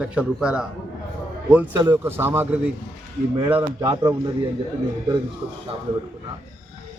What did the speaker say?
లక్షల రూపాయల హోల్సేల్ యొక్క సామాగ్రిని ఈ మేడారం జాతర ఉన్నది అని చెప్పి నేను ఇద్దరు తీసుకొచ్చి షాప్లో పెట్టుకున్నా.